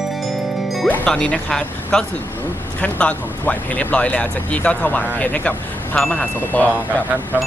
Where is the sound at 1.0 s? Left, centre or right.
Centre.